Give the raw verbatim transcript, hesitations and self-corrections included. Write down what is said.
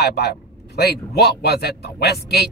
I played what was at the Westgate.